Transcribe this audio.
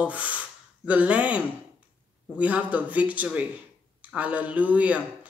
Of the Lamb, we have the victory. Hallelujah.